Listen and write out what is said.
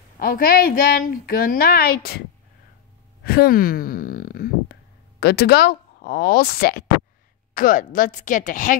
Okay then, good night. Good to go? All set. Good, let's get the heck